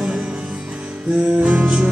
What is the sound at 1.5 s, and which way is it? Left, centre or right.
Music, right.